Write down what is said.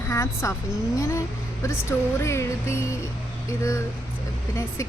Hats off. ഇങ്ങനെ ഒരു story എഴുതി ഇത് പിന്നെ.